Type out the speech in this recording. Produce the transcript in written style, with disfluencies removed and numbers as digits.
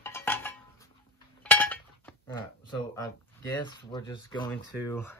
Alright, so I guess we're just going to